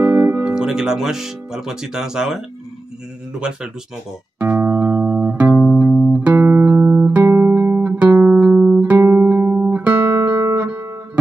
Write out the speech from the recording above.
Nou konnen ke la branch pral pran ti tan sa, wè. Nou pral fè l dousman ankò.